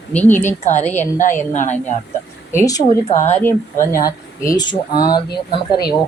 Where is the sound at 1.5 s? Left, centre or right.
Left.